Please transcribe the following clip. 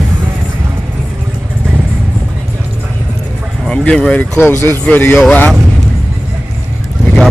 I'm getting ready to close this video out. We got